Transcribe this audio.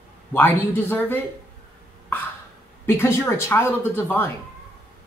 Why do you deserve it? Because you're a child of the divine.